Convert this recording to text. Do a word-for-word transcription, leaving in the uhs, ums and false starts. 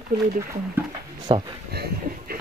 صافي.